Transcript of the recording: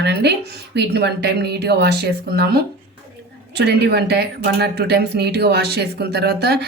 వీటిని one time నీట్గా wash చేసుకుందాము. చూడండి, 1 or 2 times నీట్గా వాష్ చేసుకున్న తర్వాత.